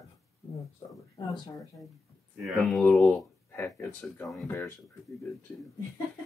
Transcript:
Yeah, Starburst. Oh, Starburst. Yeah. And the little packets of gummy bears are pretty good too.